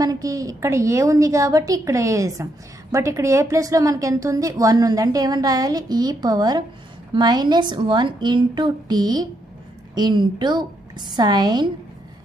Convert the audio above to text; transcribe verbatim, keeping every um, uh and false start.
మనకి ఇక్కడ ఏ ఉంది కాబట్టి ఇక్కడ ఏ వేసాం. బట్ ఇక్కడ ఏ ప్లేస్లో మనకి ఎంత ఉంది? వన్ ఉంది. అంటే ఏమని రాయాలి? E power minus one into t into sine.